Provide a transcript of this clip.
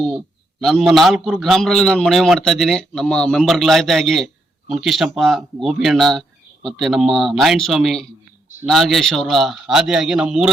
ನಮ್ಮ ನಾಲ್ಕು ಗ್ರಾಮದಲ್ಲಿ ನಾನು ಮನವಿ ಮಾಡ್ತಾ ಇದ್ದೀನಿ. ನಮ್ಮ ಮೆಂಬರ್ಗಳಾಗಿ ಮುನಿಕೃಷ್ಣಪ್ಪ, ಗೋಪಿಯಣ್ಣ ಮತ್ತು ನಮ್ಮ ನಾರಾಯಣ ಸ್ವಾಮಿ, ನಾಗೇಶ್ ಅವರ ಆದಿಯಾಗಿ ನಮ್ಮ.